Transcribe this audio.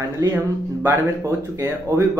Finally हम बाड़मेर पहुंच चुके हैं। और भी।